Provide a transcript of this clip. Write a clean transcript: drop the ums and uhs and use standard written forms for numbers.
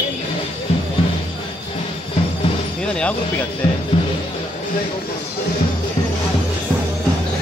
ನೀನು ಯಾವ ಗ್ರೂಪಿಗೆ ಆಗ್ತೆ?